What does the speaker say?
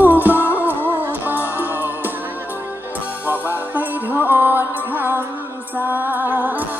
เบา บอกว่า ไปถอนคำสา